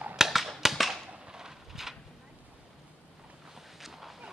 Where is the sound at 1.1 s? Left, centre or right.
Centre.